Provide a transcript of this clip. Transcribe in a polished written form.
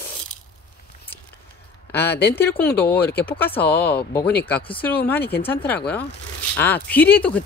아, 렌틸콩도 이렇게 볶아서 먹으니까 그스름하니 괜찮더라고요. 아, 귀리도.